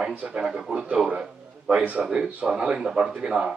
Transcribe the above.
Mind set எனக்கு கொடுத்த ஒரு வயசு அது. ஸோ அதனால இந்த படத்துக்கு நான்.